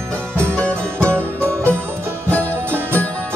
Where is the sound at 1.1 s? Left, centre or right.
Right.